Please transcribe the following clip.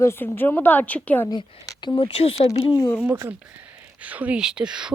Göstereyim. Camı da açık yani. Kim açıyorsa bilmiyorum, bakın. Şuraya işte şu.